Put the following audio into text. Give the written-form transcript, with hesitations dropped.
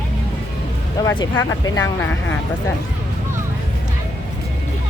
แต่ว่าสิพากันไปนั่งหน้าหาดว่าซั่น